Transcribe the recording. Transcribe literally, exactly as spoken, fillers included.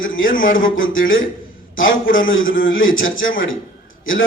ಇದನ್ನ ಏನ್ ಮಾಡಬೇಕು ಅಂತೇಳಿ ತಾವು ಕೂಡ ಇದರಲ್ಲಿ ಚರ್ಚೆ ಮಾಡಿ ಎಲ್ಲ.